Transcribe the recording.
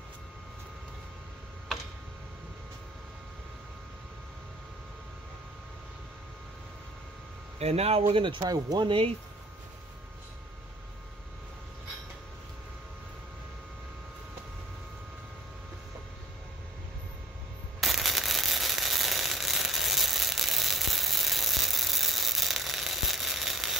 And now we're gonna try 1/8.